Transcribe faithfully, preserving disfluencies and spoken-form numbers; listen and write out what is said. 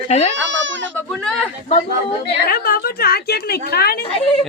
આ બાબુને બાબુને બાબુ, બાબુ તો આ કેક નહીં ખાવાની.